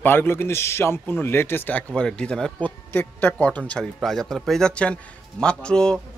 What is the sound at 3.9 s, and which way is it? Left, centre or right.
A man's voice, centre.